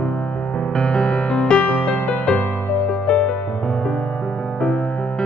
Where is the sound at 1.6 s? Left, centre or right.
Left; by 3.9 s centre.